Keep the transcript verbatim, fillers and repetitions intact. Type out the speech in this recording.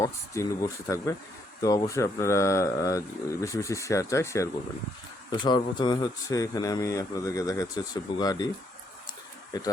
Box, চিংড়ি বড়শি থাকবে। তো অবশ্যই আপনারা বেশি বেশি শেয়ার চাই, শেয়ার করবেন। তো সবার প্রথমে হচ্ছে এখানে আমি আপনাদেরকে দেখাচ্ছি হচ্ছে বুগাটি। এটা।